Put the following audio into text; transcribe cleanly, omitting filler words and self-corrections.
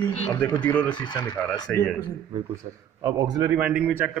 अब देखो zero resistance दिखा रहा है, सही है। बिल्कुल सर। अब ऑक्सिलरी वाइंडिंग भी चेक।